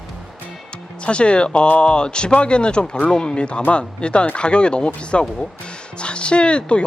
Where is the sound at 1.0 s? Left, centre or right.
Left.